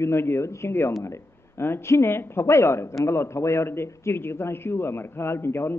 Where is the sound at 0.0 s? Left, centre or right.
Left.